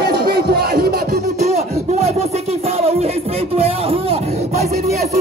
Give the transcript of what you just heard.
Respeito a rima tumultua, não é você quem fala, o respeito é a rua. Mas NS.